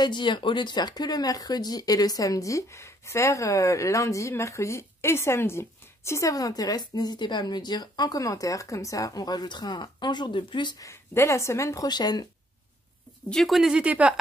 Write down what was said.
C'est-à-dire, au lieu de faire que le mercredi et le samedi, faire lundi, mercredi et samedi. Si ça vous intéresse, n'hésitez pas à me le dire en commentaire, comme ça on rajoutera un jour de plus dès la semaine prochaine. Du coup, n'hésitez pas.